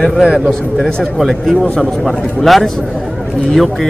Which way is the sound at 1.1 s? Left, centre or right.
Centre.